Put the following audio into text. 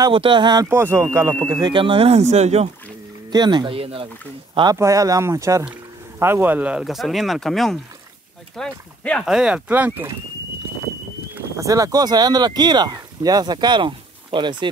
Agua ustedes en el pozo, don Carlos, porque sé que no es gran sed yo. ¿Tienen? Está llena la piscina. Ah, pues allá le vamos a echar agua al gasolina, al camión. Al tlanque. Ahí, al tlanque. Hacer la cosa, allá anda la Kira. Ya sacaron, pobrecito.